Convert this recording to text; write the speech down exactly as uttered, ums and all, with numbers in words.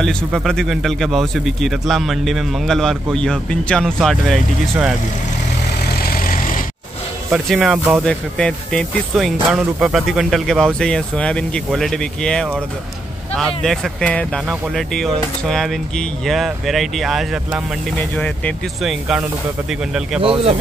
चालीस रुपये प्रति क्विंटल के भाव से बिकी रतलाम मंडी में मंगलवार को यह पंचानवे साठ वैरायटी की सोयाबीन। पर्ची में आप भाव देख सकते हैं, तैंतीस सौ इक्यानवे रुपये प्रति क्विंटल के भाव से यह सोयाबीन की क्वालिटी बिकी है। और आप देख सकते हैं दाना क्वालिटी और सोयाबीन की यह वैरायटी आज रतलाम मंडी में जो है तैंतीस सौ इक्यानवे रुपये प्रति क्विंटल के भाव से।